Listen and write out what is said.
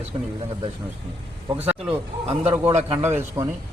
వేసుకుని ఈ విధంగా దర్శనం ఇస్తుంది. ఒకసారి అందరూ కూడా కండ వేసుకొని.